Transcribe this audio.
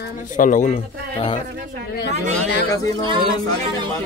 Solo uno. Ajá. Casi no sale, mi hermano.